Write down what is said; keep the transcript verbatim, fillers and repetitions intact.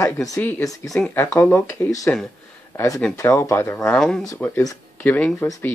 You can see it's using echolocation, as you can tell by the rounds what it's giving for speed.